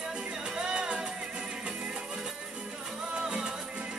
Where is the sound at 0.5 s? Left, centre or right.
Centre.